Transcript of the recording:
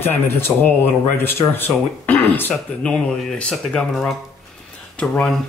Time it hits a hole, it'll register. So we normally they set the governor up to run.